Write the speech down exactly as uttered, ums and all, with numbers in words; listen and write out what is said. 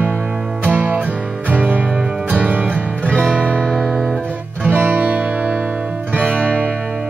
(no speech)